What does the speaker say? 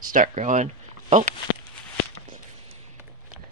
Start growing. Oh.